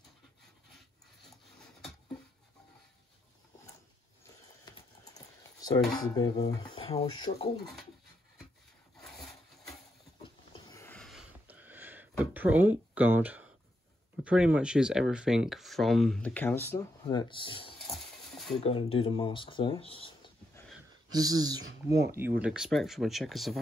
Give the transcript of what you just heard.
Sorry, this is a bit of a power struggle. But oh god, it pretty much is everything from the canister. We're going to do the mask first. This is what you would expect from a Czechoslovakian.